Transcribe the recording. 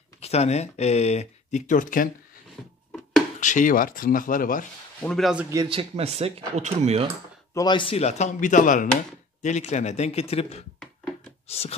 İki tane dikdörtgen şeyi var, tırnakları var. Onu birazcık geri çekmezsek oturmuyor. Dolayısıyla tam vidalarını deliklerine denk getirip sık.